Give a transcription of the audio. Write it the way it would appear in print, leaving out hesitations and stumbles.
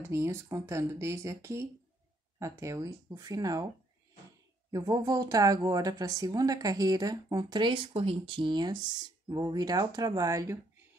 Quadrinhos, contando desde aqui até o final. Eu vou voltar agora para a segunda carreira com 3 correntinhas, vou virar o trabalho.